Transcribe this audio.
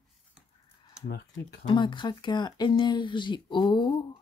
Macraquin Énergie Eau.